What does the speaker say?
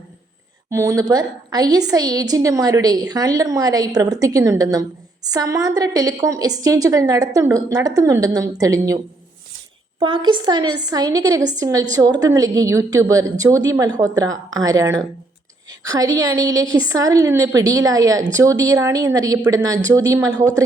3 പേർ ISI ഏജന്റുമാരുടെ ഹാൻഡ്ലർമാരായി പ്രവർത്തിക്കുന്നുണ്ടെന്നും സമാന്തര telecom എക്സ്ചേഞ്ചുകൾ നടത്തുന്നുണ്ടെന്നും തെളിഞ്ഞു. പാകിസ്ഥാന് സൈനിക രഹസ്യങ്ങൾ ചോർത്തി നൽകിയ യൂട്യൂബർ ജ്യോതി മൽഹോത്ര ആരാണ്? ഹരിയാനയിലെ ഹിസാറിൽ നിന്ന് പിടിയിലായ ജ്യോതി റാണി എന്നറിയപ്പെടുന്ന ജ്യോതി മൽഹോത്ര.